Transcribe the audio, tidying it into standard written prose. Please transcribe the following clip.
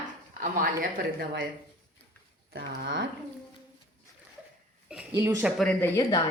Амалія, передавай. Так. Ілюша передає далі.